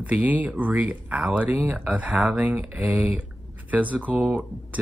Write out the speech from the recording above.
The reality of having a physical